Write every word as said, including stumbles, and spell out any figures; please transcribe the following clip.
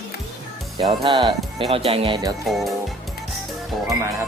เดี๋ยวถ้าไม่เข้าใจไง เดี๋ยวโทร โทรเข้ามานะครับ